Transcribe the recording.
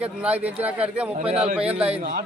నాకు తెలిసిన కాడితే 30-40 ఏళ్ళు అయింది.